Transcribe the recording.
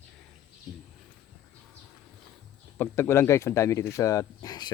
Pag tag-ulan guys, ang dami dito sa